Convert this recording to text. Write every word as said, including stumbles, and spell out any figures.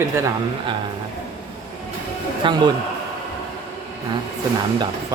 เป็นสนามอ่า ข้างบน นะสนามดาดฟ้า